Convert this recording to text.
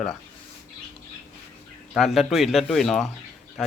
လားဒါလက်တွေ့လက်တွေ့နော်ဒါ။